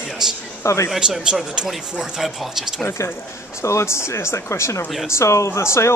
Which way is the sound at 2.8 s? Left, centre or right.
Left.